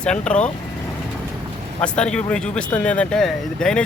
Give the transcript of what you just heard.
Centre. ప్రస్తుతానికి ఇప్పుడు మీకు చూపిస్తుంది ఏంటంటే ఇది డ్రైనేజ్.